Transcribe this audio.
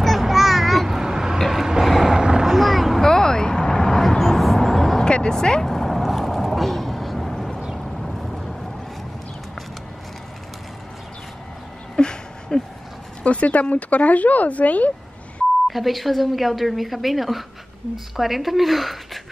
Mãe. Oi. Quer descer? Você tá muito corajoso, hein? Acabei de fazer o Miguel dormir, acabei não. Uns 40 minutos.